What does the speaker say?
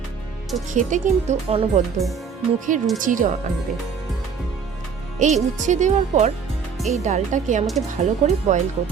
তো খেতে কিন্তু অনবদ্য, মুখে রুচি আনবে। এই উচ্ছে দেওয়ার পর এই ডালটাকে আমাকে ভালো করে বয়েল করতে।